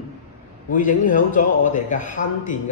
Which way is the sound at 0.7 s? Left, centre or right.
Left.